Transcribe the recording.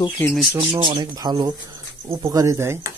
কৃমির জন্য অনেক ভালো উপকারী দেয়।